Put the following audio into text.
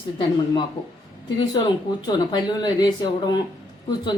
అనమాట మాకు. తినేసేవాళ్ళం కూర్చొని పల్లెల్లో వేసి ఇవ్వడం, కూర్చొని.